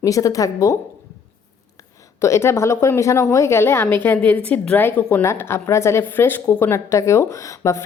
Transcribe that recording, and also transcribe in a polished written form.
মিশাতে থাকবো। তো এটা ভালো করে মেশানো হয়ে গেলে আমি এখানে দিয়ে দিচ্ছি ড্রাই কোকোনাট। আপনারা চাইলে ফ্রেশ কোকোনাটটাকেও বা